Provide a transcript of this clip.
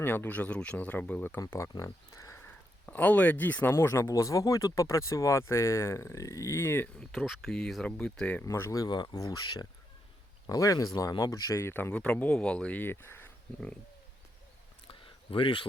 Дуже зручно зробили, компактне. Але дійсно можна було з вагою тут попрацювати і трошки її зробити, можливо, вужче. Але я не знаю, мабуть, вже її там випробовували і вирішили.